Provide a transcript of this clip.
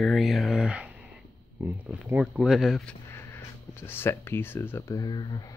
Area, the forklift, bunch of set pieces up there.